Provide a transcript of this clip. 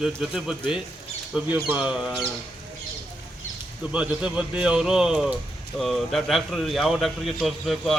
ಜೊತೆ ಬಂದು ನಮಗೆ ನಮ್ಮ ಜೊತೆ ಬಂದು ಅವರು ಡಾಕ್ಟ್ರು ಯಾವ ಡಾಕ್ಟ್ರಿಗೆ ತೋರಿಸ್ಬೇಕು.